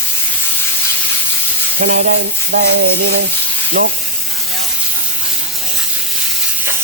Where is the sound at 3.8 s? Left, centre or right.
Right.